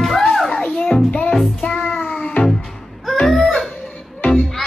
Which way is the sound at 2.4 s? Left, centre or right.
Left.